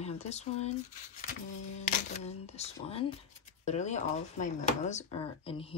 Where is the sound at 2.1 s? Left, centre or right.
Centre.